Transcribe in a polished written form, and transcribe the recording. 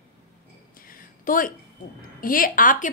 तो ये आपके।